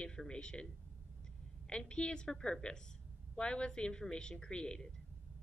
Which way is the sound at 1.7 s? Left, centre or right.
Centre.